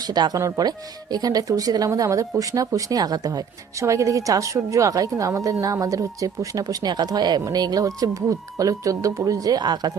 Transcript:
সেটা আঁকানোর পরে এখানটায় তুলসী তলার মধ্যে আমাদের পুষনা পুষনি আঁকাতে হয়। সবাইকে দেখি চার সূর্য আঁকায়, কিন্তু আমাদের না, আমাদের হচ্ছে পুষনা পুষনি আঁকাতে হয়। মানে এগুলো হচ্ছে ভূত, বলে 14 পুরুষ যে আঁকাতে।